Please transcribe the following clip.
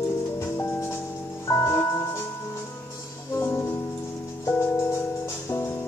(no speech)